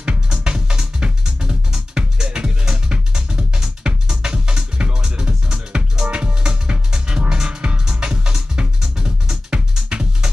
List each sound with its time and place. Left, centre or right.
0.3 s music: right